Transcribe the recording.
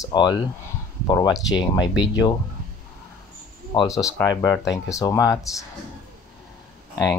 All for watching my video. All subscriber, thank you so much. And